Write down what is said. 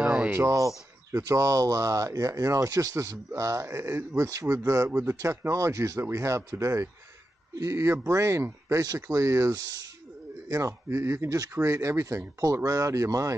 It's all, you know, it's just this, with the technologies that we have today, your brain basically is, you know, you can just create everything, pull it right out of your mind.